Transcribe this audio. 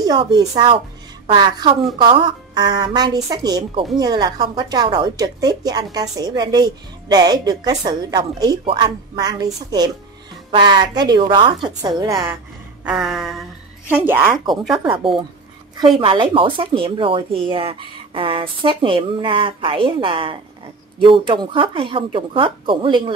Do vì sao và không có mang đi xét nghiệm cũng như là không có trao đổi trực tiếp với anh ca sĩ Randy để được cái sự đồng ý của anh mang đi xét nghiệm. Và cái điều đó thực sự là khán giả cũng rất là buồn. Khi mà lấy mẫu xét nghiệm rồi thì xét nghiệm phải là dù trùng khớp hay không trùng khớp cũng liên.